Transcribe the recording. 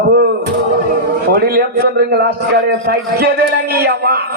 పొడి లేపుతుండ్రు ఇంకా లాస్ట్ కాడ తగ్గేదేలా నీ అవ్వ.